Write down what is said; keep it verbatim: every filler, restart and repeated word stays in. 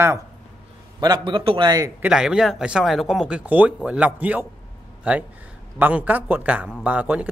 Và đặc biệt con tụ này, cái đẩy nhá, ở sau này nó có một cái khối gọi lọc nhiễu. Đấy, bằng các cuộn cảm và có những cái.